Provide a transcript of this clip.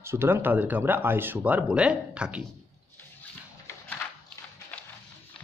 সুতরাং তাদেরকে আমরা আইসোবার বলে থাকি।